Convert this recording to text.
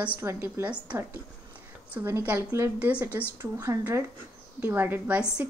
Plus 20 plus 30. So when you calculate this, it is 200 divided by 6.